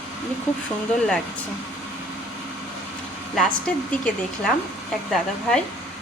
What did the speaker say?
মানে খুব সুন্দর লাগছে। লাস্টের দিকে দেখলাম এক দাদাভাই।